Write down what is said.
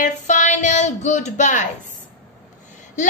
Final goodbyes.